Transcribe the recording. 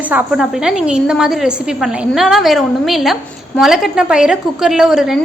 சாப்பிடணும் அப்படின்னா நீங்கள் இந்த மாதிரி ரெசிபி பண்ணலாம். என்னன்னா வேறு ஒன்றுமே இல்லை, முளைக்கட்டின பயிரை குக்கரில் ஒரு 2